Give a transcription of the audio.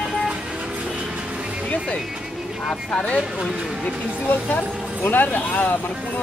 ঠিক আছে? আর স্যারের ওই যে প্রিন্সিপাল স্যার, ওনার মানে কোনো।